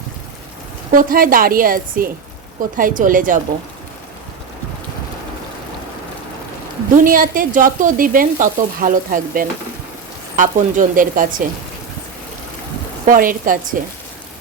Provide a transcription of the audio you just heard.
কোথায় দাঁড়িয়ে আছি, কোথায় চলে যাব। দুনিয়াতে যত দিবেন তত ভালো থাকবেন আপনজনদের কাছে, পরের কাছে।